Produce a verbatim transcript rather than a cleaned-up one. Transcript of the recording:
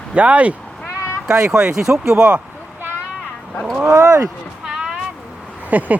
ยาย ไก่ข่อยสิชุกอยู่บ่ จ้า โอ้ย ทาน.